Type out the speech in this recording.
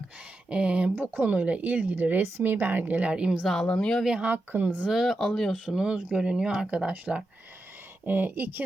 Bu konuyla ilgili resmi belgeler imzalanıyor ve hakkınızı alıyorsunuz görünüyor arkadaşlar. İki.